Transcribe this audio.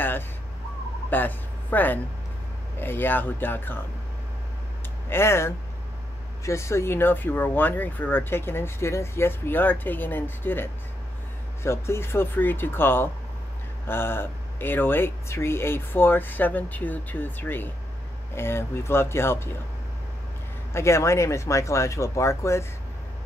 bestfriend@yahoo.com. And just so you know, if you were wondering if we were taking in students, yes, we are taking in students. So please feel free to call 808-384-7223, and we'd love to help you. Again, my name is Michelangelo Barkwitz.